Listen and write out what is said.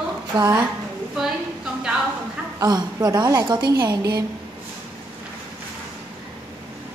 Và ngủ với con chó ở phòng khách. Rồi đó là câu tiếng Hàn đi em.